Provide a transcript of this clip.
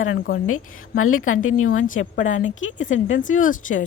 అనుకోండి, మళ్ళీ కంటిన్యూ అని చెప్పడానికి ఈ సెంటెన్స్ యూజ్ చేయొచ్చు.